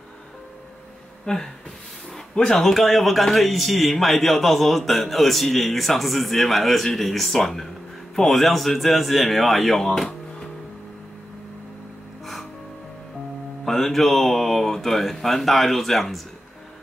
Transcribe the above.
哎，我想说，刚刚要不要干脆170卖掉，到时候等2700上市直接买2700算了，不然我这段时间也没办法用啊。反正就对，反正大概就这样子。